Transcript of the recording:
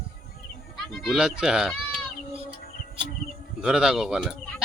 গুলাচ্ছে, হ্যাঁ ধরে থাকো ওখানে।